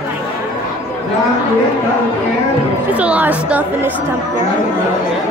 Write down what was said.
There's a lot of stuff in this temple.